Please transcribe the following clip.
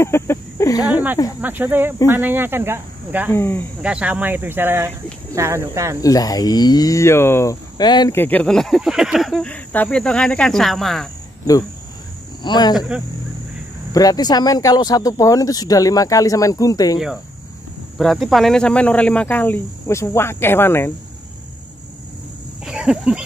Soalnya maksudnya panennya kan nggak sama itu secara anu kan. Lah iya, kan geger tenan. Tapi hitungannya kan sama. Duh, Mas, berarti sampean kalau satu pohon itu sudah lima kali sampean gunting. Iya. Berarti panennya sampean ora lima kali, wis wakeh panen.